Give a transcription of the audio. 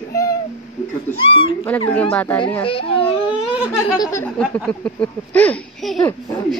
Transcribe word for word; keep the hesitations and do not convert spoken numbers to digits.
We cut the string. Malaglag yung bata niya. Now you